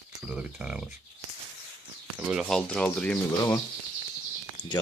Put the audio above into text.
Şurada da bir tane var. Böyle haldır haldır yemiyorlar ama.